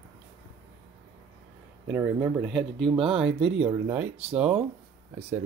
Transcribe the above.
Then I remembered I had to do my video tonight, so I said,